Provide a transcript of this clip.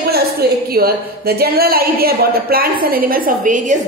Us to acquire the general idea about the plants and animals of various.